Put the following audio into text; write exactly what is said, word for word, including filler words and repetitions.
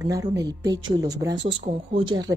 Adornaron el pecho y los brazos con joyas.